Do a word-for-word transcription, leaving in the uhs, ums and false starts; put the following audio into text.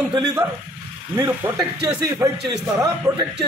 తెలీదా? మీరు ప్రొటెక్ట్ చేసి ఫైట్ చేయిస్తారా? ప్రొటెక్ట్.